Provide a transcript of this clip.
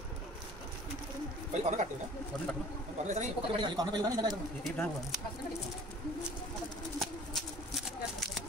पहले कॉर्नर काटते हो क्या? कॉर्नर काटो ना। कॉर्नर ऐसा नहीं, पकड़ पड़ेगा, ये कॉर्नर पहले ना। ये टेप जहाँ हुआ है।